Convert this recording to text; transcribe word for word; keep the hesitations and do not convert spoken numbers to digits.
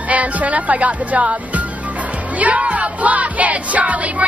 And sure enough, I got the job. You're a blockhead, Charlie Brown!